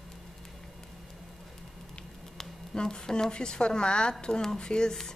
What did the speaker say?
Não fiz formato, não fiz.